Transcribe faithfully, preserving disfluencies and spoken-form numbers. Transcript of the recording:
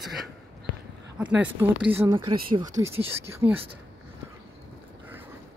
Одна из была признана красивых туристических мест.